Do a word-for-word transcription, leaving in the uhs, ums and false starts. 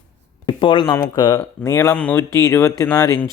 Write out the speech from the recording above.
ഇപ്പോൾ നമുക്ക് നീളം നൂറ്റി ഇരുപത്തിനാല് ഇഞ്ച്.